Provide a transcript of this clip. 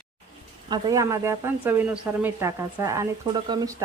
आता यामध्ये आपण चवीनुसार मीठ टाकायचं आणि थोडं कमीच.